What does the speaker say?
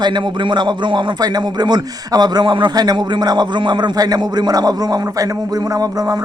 ফাইনা মুবরিমুন আমা ব্রহ্ম আমরা ফাইনা মুবরিমুন আমা ব্রহ্ম আমরা ফাইনা মুবরিমুন আমা ব্রহ্ম আমরা ফাইনা মুবরিমুন আমা ব্রহ্ম আমরা ফাইনা মুবরিমুন আমা ব্রহ্ম।